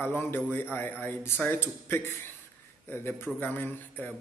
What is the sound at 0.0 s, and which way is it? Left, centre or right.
A man's voice, left.